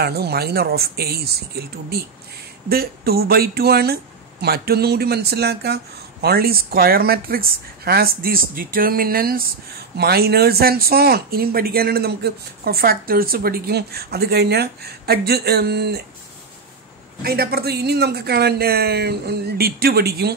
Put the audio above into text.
ആണ് minor of A is equal to D. ഇത് 2 by 2 ആണ്. മറ്റൊന്നും കൂടി മനസ്സിലാക്കുക, only square matrix has these determinants, minors and so on. ഇനിയും പഠിക്കാനുണ്ട് നമുക്ക്. കൊഫാക്ടേഴ്സ് പഠിക്കും. അത് കഴിഞ്ഞ് അതിന്റെ അപ്പുറത്ത് ഇനിയും നമുക്ക് കാണാൻ ഡിറ്റ് പഠിക്കും.